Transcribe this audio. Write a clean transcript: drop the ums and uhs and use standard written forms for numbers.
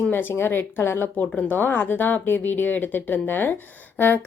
மேட்சிங்காக ரெட் கலரில் போட்டிருந்தோம். அதுதான் அப்படியே வீடியோ எடுத்துகிட்டு இருந்தேன்.